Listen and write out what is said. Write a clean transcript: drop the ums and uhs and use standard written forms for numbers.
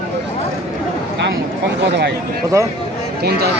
দাম কম কত ভাই? কত? 50।